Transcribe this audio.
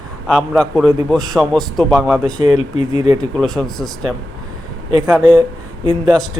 আমরা করে দিব সমস্ত বাংলাদেশে LPG reticulation system. এখানে ইন্ডাস্ট্রি।